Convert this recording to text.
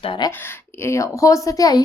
ಹೋದ ಸತಿ.